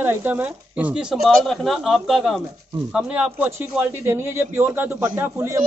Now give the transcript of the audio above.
Item है, इसकी संभाल रखना आपका काम है। हमने आपको अच्छी क्वालिटी देनी है। ये प्योर का दुपट्टा, फुली।